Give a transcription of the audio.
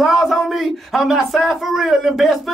Laws on me, I'm outside for real and best.